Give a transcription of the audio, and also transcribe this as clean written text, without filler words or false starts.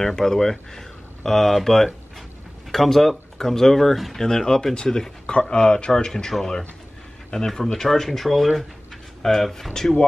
There, by the way. But comes up, comes over, and then up into the charge controller. And then from the charge controller, I have two